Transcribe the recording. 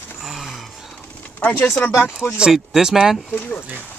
All right, Jason, I'm back. Close your door. See, this man? Close your door.